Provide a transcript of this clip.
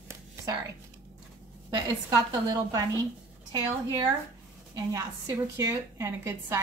Sorry. But it's got the little bunny tail here. And yeah, super cute and a good size.